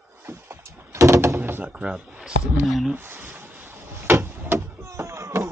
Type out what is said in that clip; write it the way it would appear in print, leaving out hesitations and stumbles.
There's that crab. Sitting there, look.